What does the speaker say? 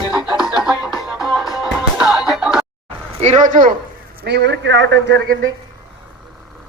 ఈరోజు మీ ఊరికి రావడం జరిగింది.